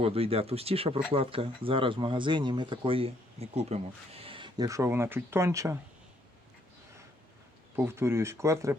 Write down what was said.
Воду йде товстіша прокладка. Зараз в магазині ми такої не купимо. Якщо вона чуть тонча, повторюсь, котре.